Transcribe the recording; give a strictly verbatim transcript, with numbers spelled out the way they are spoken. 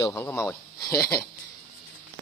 Vô không có mồi.